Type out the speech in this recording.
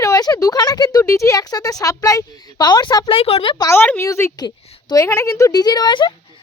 রয়েছে দুখানা কিন্তু ডিজি একসাথে পাওয়ার সাপ্লাই করবে পাওয়ার মিউজিককে। তো এখানে কিন্তু ডিজি রয়েছে।